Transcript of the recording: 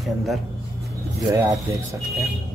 के अंदर जो है आप देख सकते हैं।